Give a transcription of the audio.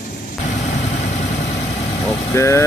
Oke.